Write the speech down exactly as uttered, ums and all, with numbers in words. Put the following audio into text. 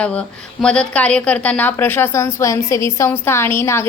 मदत कार्य करताना प्रशासन, स्वयंसेवी संस्था आणि नागरिक.